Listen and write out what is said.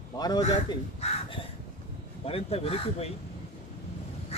మానవజాతి మరింత వెనక్కిపోయి.